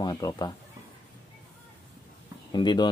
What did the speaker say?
Mga tropa. Hindi doon.